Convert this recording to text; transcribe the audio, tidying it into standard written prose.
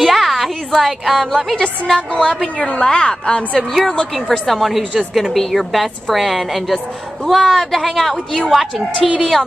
Yeah, he's like, let me just snuggle up in your lap. So if you're looking for someone who's just going to be your best friend and just love to hang out with you watching TV on